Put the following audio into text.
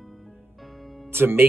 To make